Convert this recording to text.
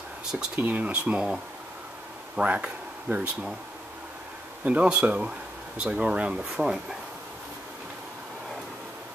16 in a small rack, very small. And also, as I go around the front,